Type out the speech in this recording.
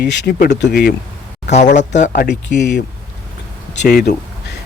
ഭീഷണിപ്പെടുത്തുകയും കവളത്ത് അടിക്കുകയും ചെയ്തു.